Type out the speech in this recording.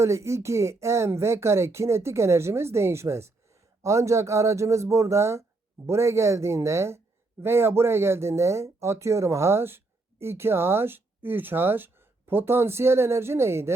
Bölü 2 mv kare kinetik enerjimiz değişmez. Ancak aracımız burada buraya geldiğinde veya buraya geldiğinde atıyorum H, 2H, 3H, potansiyel enerji neydi?